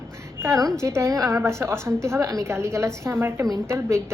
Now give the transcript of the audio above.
কারণ যে টাইমে আমার বাসায় অশান্তি হবে, আমি গালিগালাজ খেয়ে আমার একটা মেন্টাল ব্রেকডাউন।